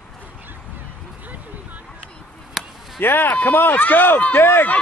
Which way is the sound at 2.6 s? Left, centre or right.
Centre.